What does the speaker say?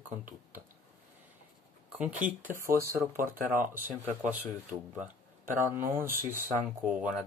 Con tutto. Con Kit forse lo porterò sempre qua su YouTube, però non si sa ancora.